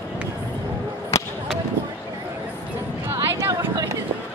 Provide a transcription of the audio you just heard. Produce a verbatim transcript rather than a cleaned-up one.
I know.